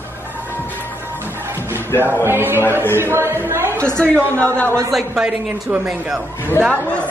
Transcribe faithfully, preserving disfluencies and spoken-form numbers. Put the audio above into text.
That one is my favorite. Just so you all know, that was like biting into a mango. That was